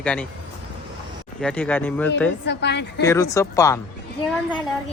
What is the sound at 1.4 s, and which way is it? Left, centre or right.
Speech, centre.